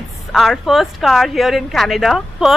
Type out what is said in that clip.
It's our first car here in Canada.